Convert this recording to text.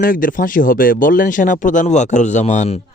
ফাঁসি হবে, বললেন সেনাপ্রধান ওয়াকারুজ্জামান।